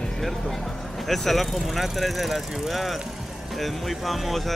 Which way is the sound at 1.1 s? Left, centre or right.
Centre.